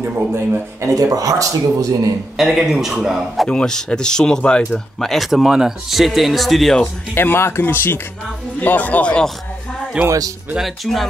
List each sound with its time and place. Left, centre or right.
0.0 s speech: right
0.7 s speech: right
2.3 s speech: centre
3.4 s speech: centre
7.2 s speech: left; by 9.3 s centre
10.0 s speech: centre
10.6 s speech: centre